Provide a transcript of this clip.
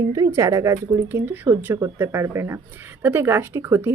কিন্তু এই চারা গাছগুলি কিন্তু সহ্য করতে পারবে না, তাতে গাছটি ক্ষতি।